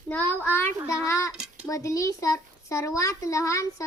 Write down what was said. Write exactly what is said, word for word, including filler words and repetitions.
नऊ, आठ, दहा मधली सर सर्वात लहान.